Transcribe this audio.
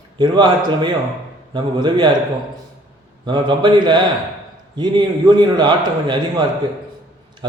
நிர்வாகத் திறமையும் நமக்கு உதவியாக இருக்கும். நம்ம கம்பெனியில் யூனியனோட ஆட்டம் கொஞ்சம் அதிகமாக இருக்குது.